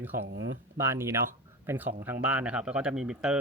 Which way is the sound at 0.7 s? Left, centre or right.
Right.